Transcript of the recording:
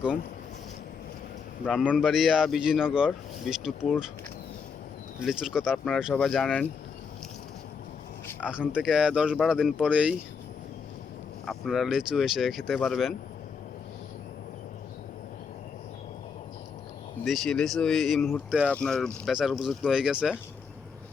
ব্রাহ্মণবাড়িয়া, বিজয়নগর, বিষ্ণুপুর লিচুর কথা আপনারা সবাই জানেন। এখন থেকে 10-12 দিন পরেই আপনারা লিচু এসে খেতে পারবেন। দেশি লিচু এই মুহূর্তে আপনার বেচার উপযুক্ত হয়ে গেছে।